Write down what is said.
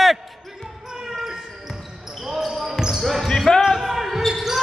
Defense!